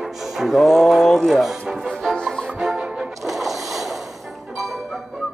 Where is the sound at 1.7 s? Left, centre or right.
Centre.